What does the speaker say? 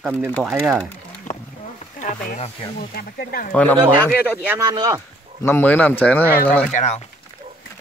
Cầm điện thoại à. Thôi năm mới. Cho chị em ăn nữa. Năm mới làm chén này. Chén nào?